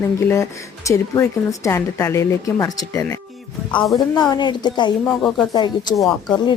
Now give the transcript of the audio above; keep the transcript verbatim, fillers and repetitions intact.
ചെരുപ്പ് വയ്ക്കുന്ന സ്റ്റാൻഡ് തലയിലേക്ക് മറിച്ചിട്ടേനെ. അവിടുന്ന് അവനെ എടുത്ത് കൈമുഖമൊക്കെ കഴുകിച്ച് വാക്കറിൽ.